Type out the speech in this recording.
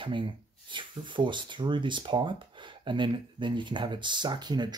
Coming force through this pipe, and then you can have it suck in. It.